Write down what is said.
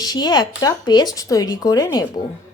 মিশিয়ে একটা পেস্ট তৈরি করে নেব।